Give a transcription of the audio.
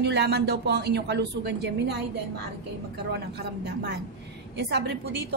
Nyo lamang daw po ang inyong kalusugan, Gemini, dahil maaari kayo magkaroon ng karamdaman. Yan sabi rin po dito,